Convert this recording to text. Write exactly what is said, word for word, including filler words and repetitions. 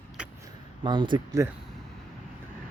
Mantıklı.